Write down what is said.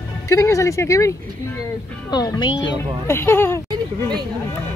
Two fingers, Alicia, get ready. Oh, man.